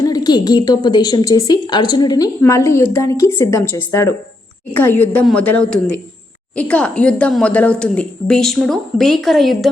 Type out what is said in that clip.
అర్జునుడికి గీతోపదేశం చేసి అర్జునుడిని మళ్ళీ యుద్ధానికి సిద్ధం చేస్తాడు. ఇక యుద్ధం మొదలవుతుంది. భీష్ముడు భీకర యుద్ధం.